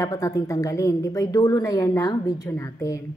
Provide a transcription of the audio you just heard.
Dapat natin tanggalin. Di ba? Dulo na yan ng video natin.